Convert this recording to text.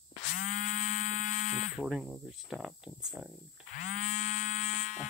Recording will be stopped and saved. I